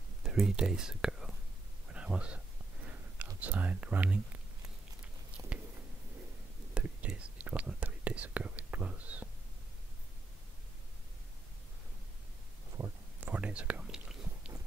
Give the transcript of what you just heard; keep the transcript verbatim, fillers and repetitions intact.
Three days ago, when I was outside running. Three days, it wasn't three days ago, it was four, four days ago.